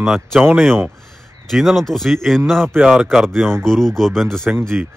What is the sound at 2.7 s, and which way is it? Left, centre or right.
Speech, centre.